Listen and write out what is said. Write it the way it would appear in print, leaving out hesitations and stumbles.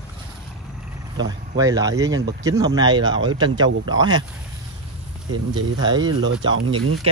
Rồi quay lại với nhân vật chính hôm nay là ổi trân châu ruột đỏ ha. Thì anh chị có thể lựa chọn những.